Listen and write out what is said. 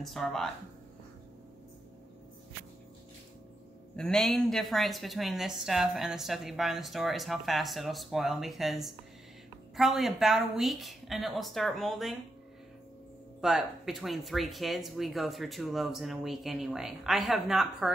Store-bought. The main difference between this stuff and the stuff that you buy in the store is how fast it'll spoil, because probably about a week and it will start molding. But between three kids, we go through 2 loaves in a week anyway. I have not